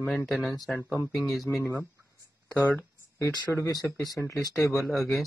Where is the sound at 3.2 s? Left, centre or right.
Left.